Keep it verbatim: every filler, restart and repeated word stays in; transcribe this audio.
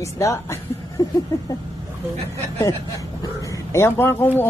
Isda. Ayan po ang kumu.